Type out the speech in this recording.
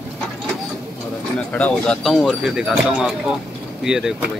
और अभी मैं खड़ा हो जाता हूँ और फिर दिखाता हूँ आपको। ये देखो भाई।